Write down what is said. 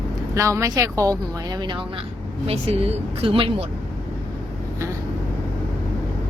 เราไม่ใช่คอหวยนะพี่น้องนะ ไม่ซื้อคือไม่หมด อ่ะ